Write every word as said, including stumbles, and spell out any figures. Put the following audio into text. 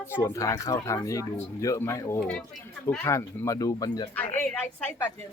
ส่วนทางเข้าทางนี้ดูเยอะไหมโอ้ทุกท่านมาดูบรรยากาศ I, I said, but.